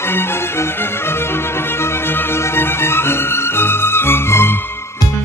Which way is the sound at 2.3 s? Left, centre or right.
Left.